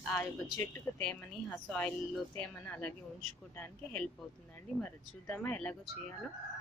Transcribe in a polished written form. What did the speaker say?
ఆ యొక్క చెట్టుకు తేమని, ఆ సాయిల్లో తేమని అలాగే ఉంచుకోవటానికి హెల్ప్ అవుతుందండి. మరి చూద్దామా ఎలాగో చేయాలో.